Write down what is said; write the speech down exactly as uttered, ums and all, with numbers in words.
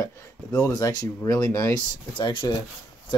The build is actually really nice. It's actually it's